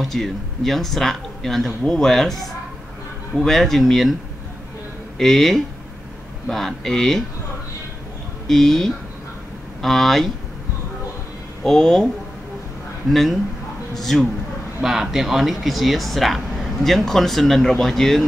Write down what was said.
យើងអញ្ចឹងស្រៈយើងអានថា vowels។ Vowel យើងមាន A បាទ A E I O និង U បាទទាំងអស់នេះគឺជាស្រៈអញ្ចឹង consonant របស់យើង។